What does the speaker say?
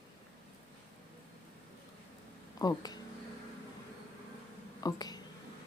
Okay. Okay.